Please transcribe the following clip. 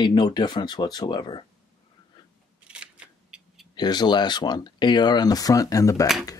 Made no difference whatsoever. Here's the last one. AR on the front and the back.